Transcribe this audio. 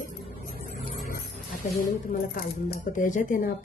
आता हे ना मी तुम्हाला काढून दाखवते. याच्यात आहे ना.